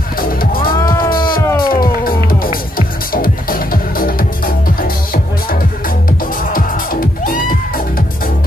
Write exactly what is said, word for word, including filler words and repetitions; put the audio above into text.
Oh!